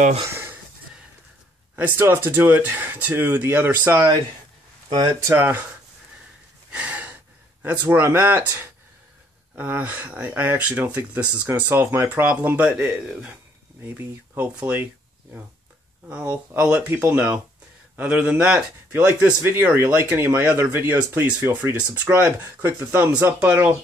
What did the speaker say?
I still have to do it to the other side, but that's where I'm at. I actually don't think this is going to solve my problem, but maybe, hopefully, you know, I'll let people know. Other than that, if you like this video or you like any of my other videos, please feel free to subscribe. Click the thumbs up button.